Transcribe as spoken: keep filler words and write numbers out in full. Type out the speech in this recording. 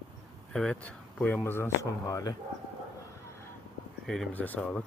Evet, boyamızın son hali. Elimize sağlık.